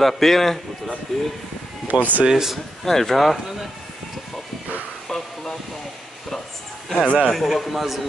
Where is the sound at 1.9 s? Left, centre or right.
Right.